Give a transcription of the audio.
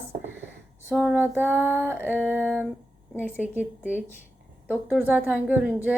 Sonra da neyse gittik. Doktor zaten görünce.